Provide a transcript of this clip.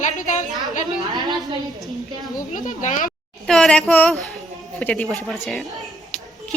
তো দেখো পূজা দিয়ে বসে পড়েছে।